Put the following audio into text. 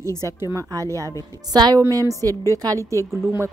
Egzakteman ale avèk li. Sa yo menm se de kalite glue mwen.